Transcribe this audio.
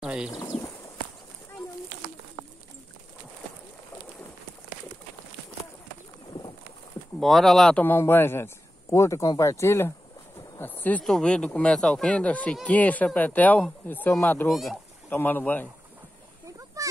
Aí. Bora lá tomar um banho, gente. Curta, compartilha. Assista o vídeo do começo ao fim da Chiquinha, Chapetel e seu Madruga tomando banho.